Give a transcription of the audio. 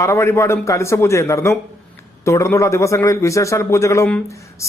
വഴിപാടും കലശപൂജയും നടന്നു. തുടർന്നുള്ള ദിവസങ്ങളിൽ വിശേഷാൽ പൂജകളും.